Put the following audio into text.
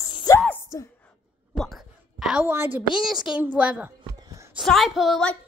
Sister! Look, I want to be in this game forever. Sorry, Polaroid.